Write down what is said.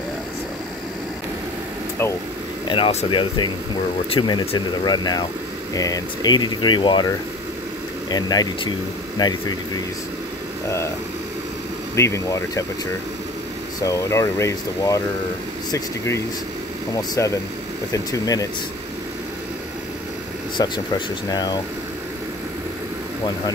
Yeah, so. Oh, and also the other thing, we're 2 minutes into the run now, and 80-degree water and 92, 93 degrees leaving water temperature. So it already raised the water 6 degrees, almost 7, within 2 minutes. The suction pressure is now 100.